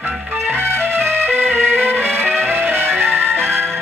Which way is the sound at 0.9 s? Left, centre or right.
Right.